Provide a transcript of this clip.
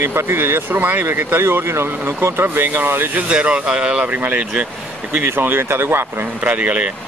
Impartiti agli esseri umani perché tali ordini non contravvengano alla legge zero, alla prima legge, e quindi sono diventate quattro in pratica le.